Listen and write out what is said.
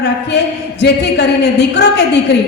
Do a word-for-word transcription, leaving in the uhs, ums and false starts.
રાખીએ, જેથી કરીને દીકરો કે દીકરી.